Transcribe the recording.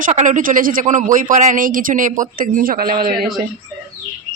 সকালে উঠে চলে এসেছে, কোনো বই পড়া নেই, কিছু নেই, প্রত্যেক দিন সকালে আমাদের বাড়ি এসে।